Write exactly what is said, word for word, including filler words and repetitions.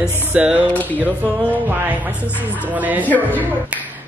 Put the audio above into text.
It's so beautiful. Like, my sister's doing it.